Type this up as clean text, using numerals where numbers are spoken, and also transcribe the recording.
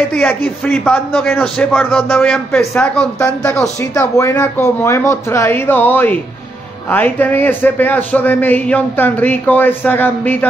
Estoy aquí flipando que no sé por dónde voy a empezar con tanta cosita buena como hemos traído hoy. Ahí tenéis ese pedazo de mejillón tan rico, esa gambita.